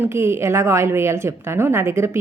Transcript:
ఎలాగ ఆయిల్ వేయాలో చెప్తాను. నా దగ్గర.